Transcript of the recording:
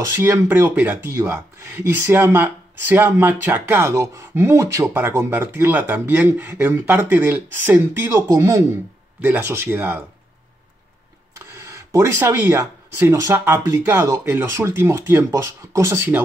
Siempre operativa y se ha machacado mucho para convertirla también en parte del sentido común de la sociedad. Por esa vía se nos ha aplicado en los últimos tiempos cosas inaudítas.